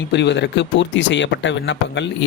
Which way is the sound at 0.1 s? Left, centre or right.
Left.